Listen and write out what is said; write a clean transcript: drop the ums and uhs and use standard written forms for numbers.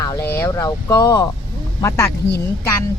าวแล้วเราก็ มาตักหินกัน